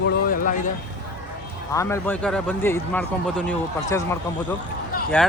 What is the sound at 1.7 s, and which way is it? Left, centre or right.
Speech, centre.